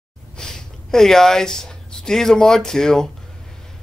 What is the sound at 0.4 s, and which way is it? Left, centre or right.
Speech, centre.